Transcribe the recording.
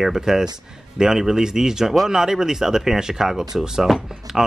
Because they only released these joints. Well, no, they released the other pair in Chicago too. So I don't